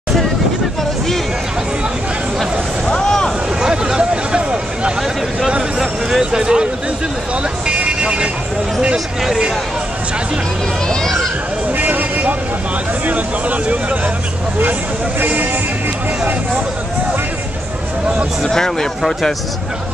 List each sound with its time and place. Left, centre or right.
2.9 s a sound: centre
3.6 s a sound: centre
5.8 s speech: centre
7.6 s vehicle: right
8.9 s speech: centre
11.7 s vehicle: right
13.0 s speech: right
18.4 s speech: centre